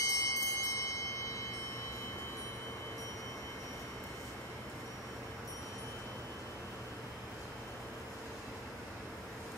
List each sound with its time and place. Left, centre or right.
0.0 s clock: left